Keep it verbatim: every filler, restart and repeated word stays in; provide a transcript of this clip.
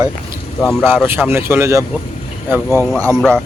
তো আমরা আরও সামনে চলে যাব এবং আমরা।